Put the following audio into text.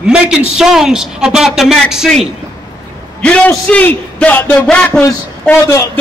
Making songs about the Maxine. You don't see the rappers or the